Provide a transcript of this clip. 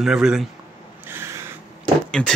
And everything. In